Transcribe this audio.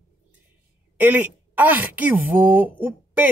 Ele arquivou o